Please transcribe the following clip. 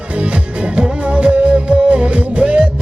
Будемо любити.